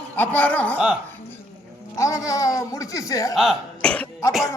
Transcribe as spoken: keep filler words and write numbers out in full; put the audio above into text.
அப்புறம் ஆ. அவங்க முடிச்சிச்சு. ஆ. அப்புறம்.